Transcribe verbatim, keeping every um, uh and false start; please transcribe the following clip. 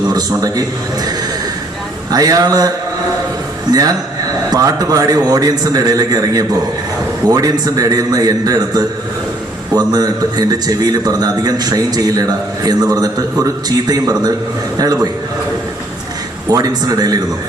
പ്രശ്നമുണ്ടാക്കി. അയാള്, ഞാൻ പാട്ട് പാടി ഓഡിയൻസിന്റെ ഇടയിലേക്ക് ഇറങ്ങിയപ്പോൾ ഓഡിയൻസിന്റെ ഇടയിൽ നിന്ന് എന്റെ അടുത്ത് വന്നിട്ട് എന്റെ ചെവിയിൽ പറഞ്ഞ, "അധികം ഷൈൻ ചെയ്യില്ലടാ" എന്ന് പറഞ്ഞിട്ട് ഒരു ചീത്തയും പറഞ്ഞ് അയാൾ പോയി. ഓഡിയൻസിന്റെ ഇടയിലിരുന്നു.